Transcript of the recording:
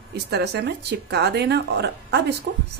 इस तरह से हमें चिपका देना और अब इसको।